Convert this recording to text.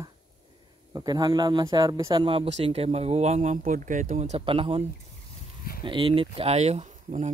So, kinahanglan man siya harbisan, mga busing, kay maguwang man pod kay tungod sa panahon nga init kaayo. Munang.